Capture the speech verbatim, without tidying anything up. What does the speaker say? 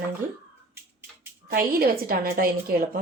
ആണെങ്കിൽ കയ്യിൽ വെച്ചിട്ടാണ് കേട്ടോ എനിക്ക് എളുപ്പം.